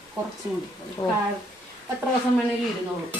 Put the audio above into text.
കുറച്ച് മതി. എത്ര ദിവസം വേണേലും ഇരുന്നോളൂ.